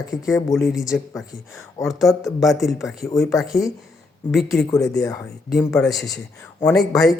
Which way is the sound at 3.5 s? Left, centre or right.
Centre.